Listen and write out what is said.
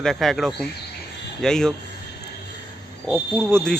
দেখা একরকম। যাই হোক, অপূর্ব দৃশ্য।